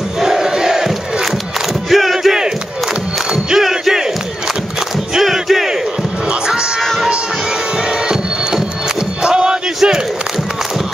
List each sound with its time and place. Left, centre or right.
0.2 s crowd: centre
1.9 s a sound: centre
3.5 s a sound: centre
5.2 s battle cry: centre
6.2 s music: right
6.8 s music: centre
7.7 s music: right
9.2 s chant: centre
9.8 s battle cry: centre